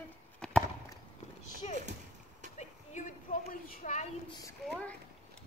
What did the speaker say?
Shoot, but you would probably try and score.